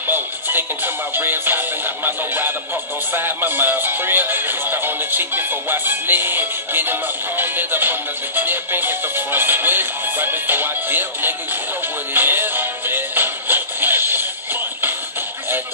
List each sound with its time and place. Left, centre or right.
0.0 s music: right